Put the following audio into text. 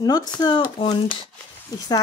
nutze. Und ich sage